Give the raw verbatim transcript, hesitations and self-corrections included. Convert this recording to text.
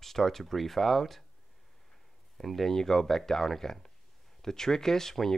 start to breathe out, and then you go back down again. The trick is when you